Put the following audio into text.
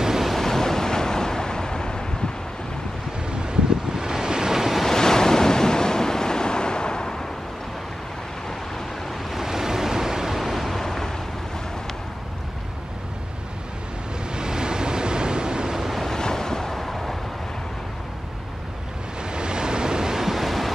(no speech)